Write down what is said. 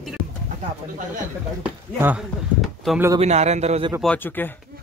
आता आपण इकडे फोटो काढू. हाँ, तो हम लोग अभी नारायण दरवाजे पे पहुंच चुके हैं.